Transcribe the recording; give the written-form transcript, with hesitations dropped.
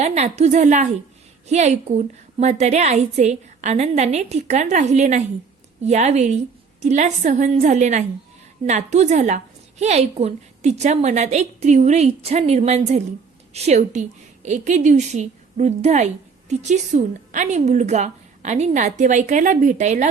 नातू झाला आहे हे ऐकून म्हाताऱ्या आईचे आनंदाने ठिकाण राहिले नाही. यावेळी तिला सहन झाले नाही. नातू झाला हे ऐकून तिच्या मनात एक तीव्र इच्छा निर्माण झाली. शेवटी एके दिवशी वृद्ध आई तिची सून आणि मुलगा आणि नातेवाईकाला भेटायला.